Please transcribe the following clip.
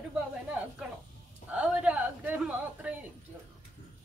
ഒരു ഭവനാക്കണം, ആ ഒരു ആഗ്രഹം മാത്രമേ എനിക്കുള്ളൂ.